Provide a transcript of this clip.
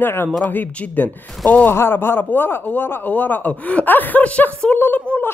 نعم رهيب جدا. اوه هرب هرب وراء وراء وراء آخر شخص، والله لم.